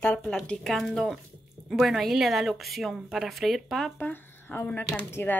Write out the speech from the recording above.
Estar platicando. Bueno, ahí le da la opción para freír papa a una cantidad.